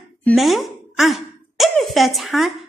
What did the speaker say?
ما ع. ام فتحة.